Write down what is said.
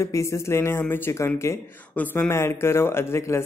Pieces लेने हैं हमें चिकन के, उसमें मैं ऐड कर रहा हूँ अदरक।